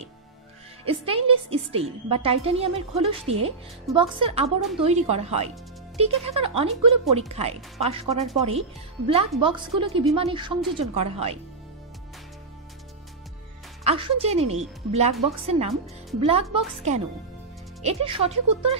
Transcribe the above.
Stainless steel বা টাইটানিয়ামের খোলস দিয়ে বক্সের আবরণ তৈরি করা হয়। টিকে থাকার অনেকগুলো পরীক্ষায় পাশ করার পরে ব্ল্যাক বক্সগুলোকে বিমানে সংযোজন করা হয়। আসুন জেনে নেই ব্ল্যাক বক্সের নাম ব্ল্যাক বক্স কেন? এটির সঠিক উত্তর।